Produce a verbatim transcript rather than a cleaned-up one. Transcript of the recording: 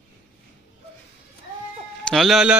હાલે હાલે.